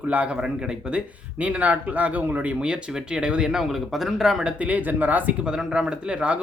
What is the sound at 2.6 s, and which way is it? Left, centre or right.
Speech, right.